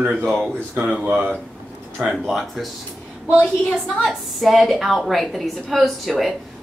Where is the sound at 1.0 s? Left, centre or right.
Right.